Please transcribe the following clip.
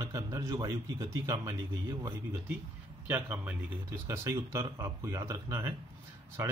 के अंदर जो वायु की गति काम में ली गई है, वो वायु की गति क्या काम में ली गई है? तो इसका सही उत्तर आपको याद रखना है।